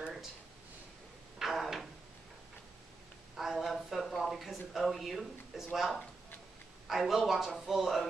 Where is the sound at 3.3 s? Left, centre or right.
Centre.